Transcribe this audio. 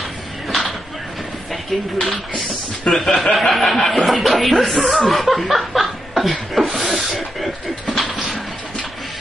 Fucking Greeks. They invented games.